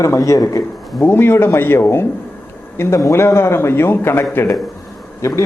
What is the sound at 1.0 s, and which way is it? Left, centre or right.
A man's voice, left.